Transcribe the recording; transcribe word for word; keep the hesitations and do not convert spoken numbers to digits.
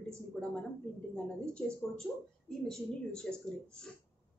కూడా మనం ప్రింటింగ్ అన్నది చేసుకోవచ్చు ఈ మెషిన్ని యూజ్ చేసుకుని.